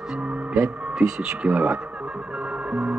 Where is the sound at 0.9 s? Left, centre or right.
Centre.